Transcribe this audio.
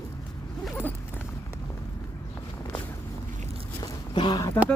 Da.